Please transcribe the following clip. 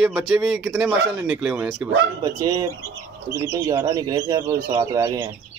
ये बच्चे भी कितने माशाल्लाह निकले हुए हैं इसके बच्चे? बच्चे तकरीबन 11 निकले थे, अब 7 रह गए हैं।